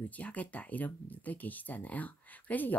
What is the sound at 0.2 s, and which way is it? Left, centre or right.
Speech, left.